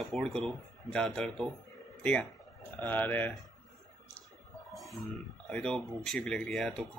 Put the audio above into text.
Support करो ज़्यादातर तो, ठीक है। और अभी तो भूख सी भी लग रही है तो।